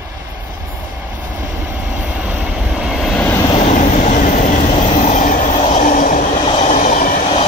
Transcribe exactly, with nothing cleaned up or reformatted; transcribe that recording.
(no speech)